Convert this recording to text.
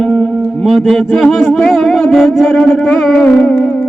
मध्येच हसतो, मध्येच रडतो.